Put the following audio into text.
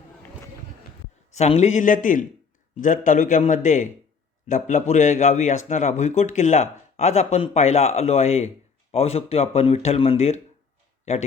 सांगली जिल्ह्यातील जत तालुक्यामध्ये डफळापूर या गावी असणारा भुईकोट किल्ला आज आपण पाहायला आलो आहे. पाहू शकतो आपण विठ्ठल मंदिर या.